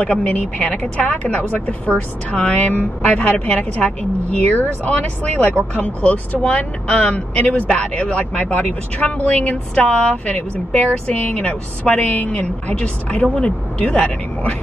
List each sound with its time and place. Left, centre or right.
0.0 s speech: left
13.7 s speech: left